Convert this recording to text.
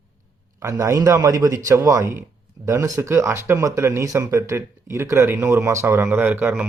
அந்த 5ஆம் அதிபதி செவ்வாய் தனுசுக்கு அஷ்டமத்தில் நீசம் பெற்று இருக்கிறார். இன்னும் ஒரு மாதம் அவர் அங்கே தான் இருக்காருன்னும்.